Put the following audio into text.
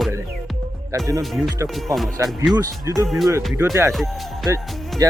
করে দেয়, তার জন্য ভিউজটা খুব কম আসে। আর ভিউজ যদি ভিডিওতে আসে তো।